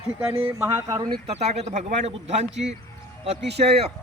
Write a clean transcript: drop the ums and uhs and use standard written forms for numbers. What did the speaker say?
ठिकाणी महाकारुणिक तथागत भगवान बुद्धांची अतिशय.